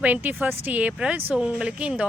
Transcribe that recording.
21 April. So உங்களுக்கு இந்த